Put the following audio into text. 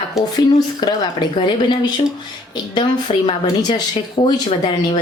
આ કોફીનું સ્ક્રબ આપણે ઘરે બનાવીશું, એકદમ ફ્રીમાં બની જશે, કોઈ જ વધારાની.